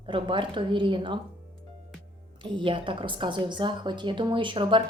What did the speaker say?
Роберто Віріно. Я так розказую в захваті. Я думаю, що Роберто